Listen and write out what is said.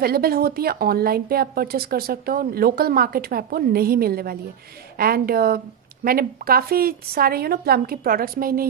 Available होती है, online पे आप परचेस कर सकते हो, लोकल मार्केट में आपको नहीं मिलने वाली है। एंड मैंने काफ़ी सारे प्लम के प्रोडक्ट्स मैंने।